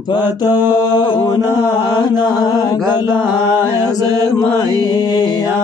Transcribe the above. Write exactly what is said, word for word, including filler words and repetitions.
Pato unana gala yazmai.